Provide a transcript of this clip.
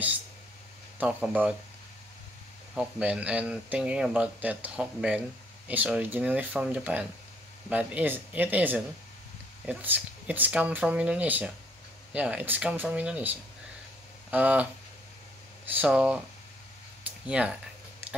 Talk about Hokben and thinking about that Hokben is originally from Japan, but it isn't. It's come from Indonesia. Yeah, it's come from Indonesia. So yeah, I